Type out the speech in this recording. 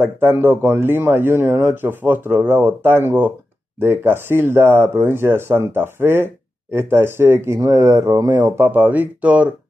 Contactando con Lima Union 8 Foxtrot Bravo Tango de Casilda, provincia de Santa Fe. Esta es CX9 Romeo Papa Víctor.